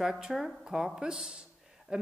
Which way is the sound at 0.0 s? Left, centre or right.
Centre.